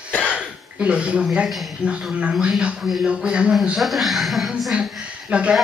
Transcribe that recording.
Y le dijimos, mira, que nos turnamos y lo cuidamos nosotros. O sea, lo que